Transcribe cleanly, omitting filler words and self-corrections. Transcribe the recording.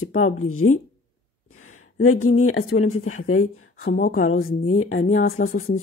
C'est pas obligé. Dagini, ad twalimt a tiḥday, xedmeɣ akk rruz-nni, rniɣ-as la sauce-nni.